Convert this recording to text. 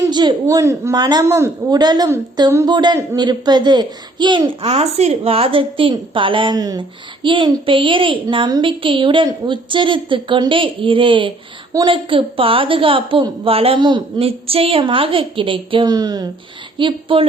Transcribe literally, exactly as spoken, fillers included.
இன்று உன் மனமும் உடலும் தெம்புடன் இருப்பது என் ஆசிர்வாதத்தின் பலன். என் பெயரை நம்பிக்கையுடன் உச்சரித்து கொண்டே இரு. உனக்கு பாதுகாப்பும் வளமும் நிச்சயமாக கிடைக்கும். இப்பொழுது.